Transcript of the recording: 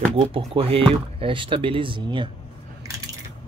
Chegou por correio esta belezinha.